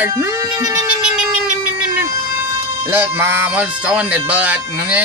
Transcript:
Look, Mom, what's on this butt?